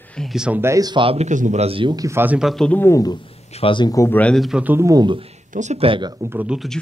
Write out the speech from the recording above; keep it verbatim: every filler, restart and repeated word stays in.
Que são dez fábricas no Brasil que fazem para todo mundo, que fazem co-branded para todo mundo. Então você pega um produto de